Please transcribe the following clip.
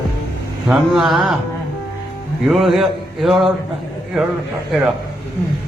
ನನ್ನ 7 7 7 7.